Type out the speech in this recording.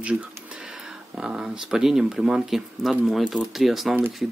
Джиг с падением приманки на дно. Это вот три основных вида.